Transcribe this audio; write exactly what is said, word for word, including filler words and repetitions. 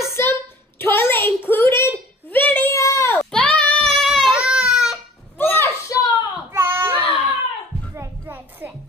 Awesome toilet included video. Bye! Bye. Flush off! Bye. Bye. Bye.